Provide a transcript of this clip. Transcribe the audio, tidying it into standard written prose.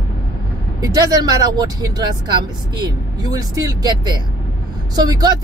It doesn't matter what hindrance comes in, you will still get there. So we got